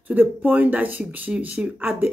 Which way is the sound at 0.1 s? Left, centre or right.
Right.